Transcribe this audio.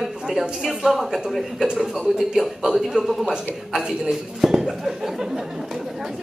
Повторял все слова, которые Володя пел. Володя пел по бумажке, а Федя наизусть.